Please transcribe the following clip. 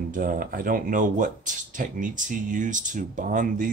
I don't know what techniques he used to bond these.